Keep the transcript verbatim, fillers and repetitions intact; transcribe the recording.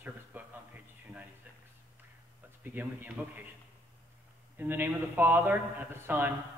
Service book on page two ninety-six. Let's begin with the invocation. In the name of the Father, and of the Son,